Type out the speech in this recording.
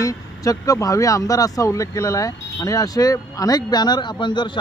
चक्क भावी आमदार असा उल्लेख केलेला आहे आणि असे अनेक बॅनर आपण जर.